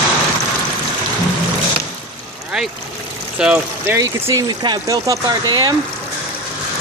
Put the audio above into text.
All right, so there you can see we've kind of built up our dam.